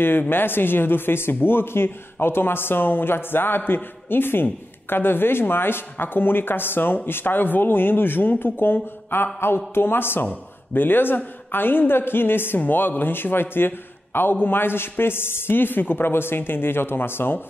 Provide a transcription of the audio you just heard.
Messenger do Facebook, automação de WhatsApp, enfim, cada vez mais a comunicação está evoluindo junto com a automação, beleza? Ainda aqui nesse módulo a gente vai ter algo mais específico para você entender de automação.